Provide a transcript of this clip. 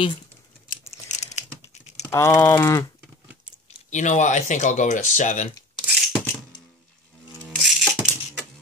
You know what? I think I'll go with a 7.